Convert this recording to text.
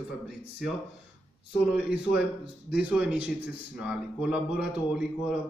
Fabrizio sono dei suoi amici eccezionali, collaboratori.